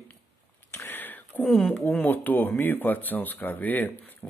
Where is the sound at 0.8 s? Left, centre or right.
Left.